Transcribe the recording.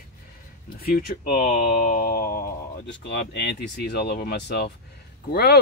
In the future, oh, I just globbed anti-seize all over myself. Gross.